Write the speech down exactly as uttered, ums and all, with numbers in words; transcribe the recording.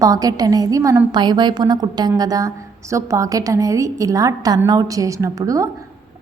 Pocket అనేది మనం పై వైపున కుట్టాం కదా, సో పాకెట్ అనేది ఇలా టర్న్ అవుట్ చేసినప్పుడు.